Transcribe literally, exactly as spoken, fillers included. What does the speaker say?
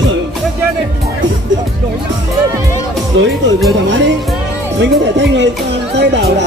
Đổi đổi người thoải mái đi. Mình có thể thay người thay đảo đảo.